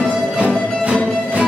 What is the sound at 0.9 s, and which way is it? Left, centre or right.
Music, centre.